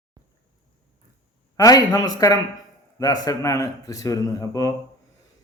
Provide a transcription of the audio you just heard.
Hi, നമസ്കാരം. ദാസേട്ടനാണ് തൃശ്ശൂരിൽ നിന്ന്. അപ്പോൾ